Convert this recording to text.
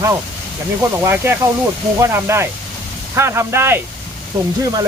เข้าอย่างมีคนบอกว่าแค่เข้ารูดกูก็ทำได้ ถ้าทำได้ส่งชื่อมาเลย